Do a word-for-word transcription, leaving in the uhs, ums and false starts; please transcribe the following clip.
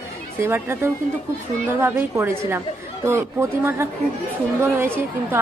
সেবারটাতেও কিন্তু খুব সুন্দরভাবেই করেছিলাম। তো প্রতিমাটা খুব সুন্দর হয়েছে, কিন্তু।